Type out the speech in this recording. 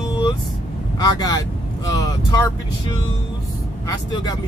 I got tarpon shoes. I still got me.